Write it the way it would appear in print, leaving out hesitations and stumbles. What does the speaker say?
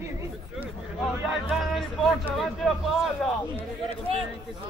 Oh, dai, dai, forza, avanti la palla!